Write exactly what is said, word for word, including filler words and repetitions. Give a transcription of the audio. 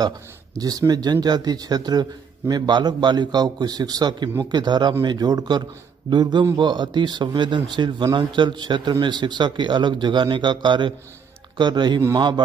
जिसमें जनजातीय क्षेत्र में बालक बालिकाओं की शिक्षा की मुख्य धारा में जोड़कर दुर्गम व अति संवेदनशील वनांचल क्षेत्र में शिक्षा की अलख जगाने का कार्य कर रही मां।